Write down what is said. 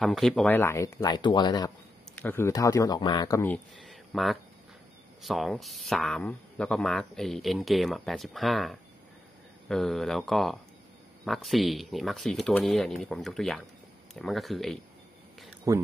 ทำคลิปเอาไว้หลายหลายตัวแล้วนะครับ ก็คือเท่าที่มันออกมาก็มี Mark 2 3แล้วก็ Mark ไอ Endgame อ่ะ85แล้วก็ Mark 4นี่ Mark 4คือตัวนี้เนี่ยนี่ผมยกตัวอย่าง มันก็คือไอ หุ่น